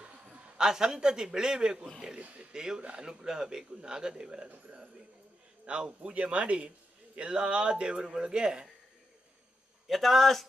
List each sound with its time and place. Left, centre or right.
0.6 s a man's voice: centre
2.1 s speech: right
2.5 s a man's voice: centre
5.7 s a man's voice: right
9.8 s a man's voice: centre